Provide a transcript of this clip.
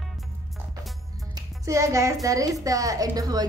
So yeah guys, that is the end of our